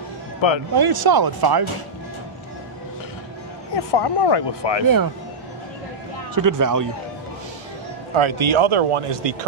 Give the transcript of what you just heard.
But I think it's solid 5. Yeah, 5. I'm all right with 5. Yeah. It's a good value. All right, the other one is the